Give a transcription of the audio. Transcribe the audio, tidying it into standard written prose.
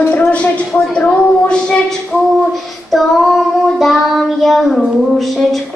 Трошечку, трошечку, тому дам я грушечку.